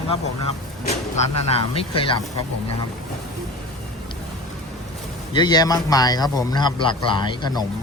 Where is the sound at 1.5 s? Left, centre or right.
Centre.